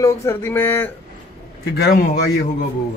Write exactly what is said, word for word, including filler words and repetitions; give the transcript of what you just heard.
लोग सर्दी में कि गर्म होगा, ये होगा, वो होगा।